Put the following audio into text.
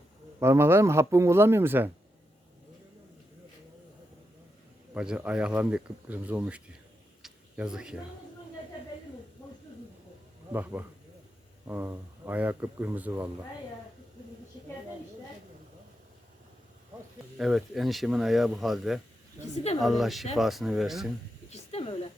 Parmaklarım hapını kullanmıyor musun sen? Bacı ayaklarım da kıpkırmızı olmuş diyor. Yazık ya. Bak bak. Aa, ayağı kıpkırmızı vallahi. Şekerden işte. Evet, eniştemin ayağı bu halde. İkisi de mi öyle Allah işte? şifasını versin. İkisi de mi öyle?